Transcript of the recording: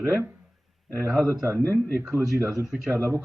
Hazreti Ali'nin kılıcıyla, Zülfikar'la bu